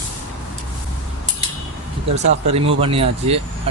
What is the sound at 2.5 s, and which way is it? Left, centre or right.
Speech, centre.